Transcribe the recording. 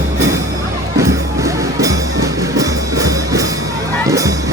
(no speech)